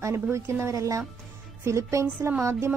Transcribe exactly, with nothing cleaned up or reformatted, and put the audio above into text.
അനുഭവിക്കുന്നവരെല്ലാം. ഫിലിപ്പൈൻസിലെ മാധ്യമ.